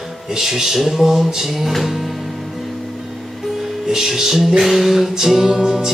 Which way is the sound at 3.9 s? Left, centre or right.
Centre.